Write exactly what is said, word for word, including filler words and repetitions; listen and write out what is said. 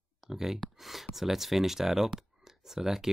Okay, so let's finish that up. So that gives